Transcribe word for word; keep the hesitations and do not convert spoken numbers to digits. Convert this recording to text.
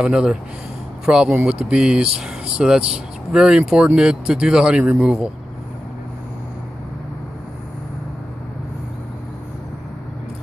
Another problem with the bees. So that's very important to, to do the honey removal.